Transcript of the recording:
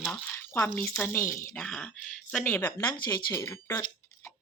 เนาะความมีเสน่ห์นะคะ เสน่ห์แบบนั่งเฉยๆเลิศ